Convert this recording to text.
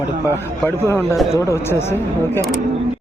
పడిపోయి ఉండాలి దూడ వచ్చేసి. ఓకే.